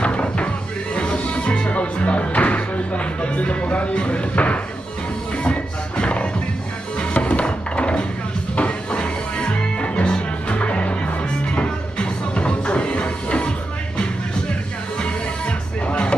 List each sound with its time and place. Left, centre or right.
0.0 s music: left
15.0 s music: left